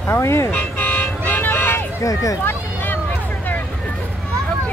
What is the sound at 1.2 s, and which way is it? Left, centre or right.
Vehicle, left.